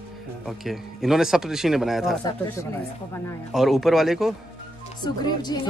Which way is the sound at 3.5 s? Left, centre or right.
Centre.